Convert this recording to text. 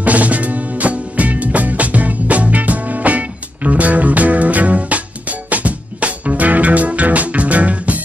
(no speech)